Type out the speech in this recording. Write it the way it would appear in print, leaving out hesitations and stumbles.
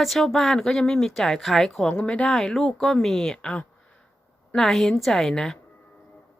เช่าบ้านก็ยังไม่มีจ่ายขายของก็ไม่ได้ ลูกก็มีเอา น่าเห็นใจนะ